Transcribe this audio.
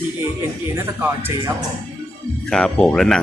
TANA_J ครับผม ครับผมและหนัง